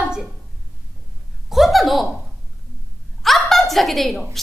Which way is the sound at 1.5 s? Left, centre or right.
Centre.